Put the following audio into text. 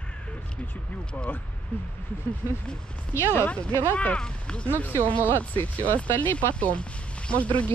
Ты чуть не упала. Съела? Взяла? Ну все, молодцы. Все, остальные потом. Может, другие.